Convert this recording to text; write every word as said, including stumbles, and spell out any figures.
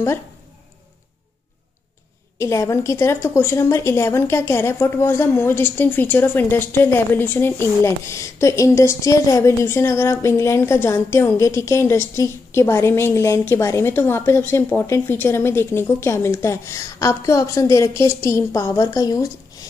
Number eleven की तरफ। तो question number eleven क्या कह रहा है, what was the most distinct feature of industrial revolution in England. तो इंडस्ट्रियल रेवोल्यूशन अगर आप इंग्लैंड का जानते होंगे, ठीक है, इंडस्ट्री के बारे में, इंग्लैंड के बारे में, तो वहाँ पे सबसे इंपॉर्टेंट फीचर हमें देखने को क्या मिलता है। आपके ऑप्शन दे रखे हैं स्टीम पावर का यूज,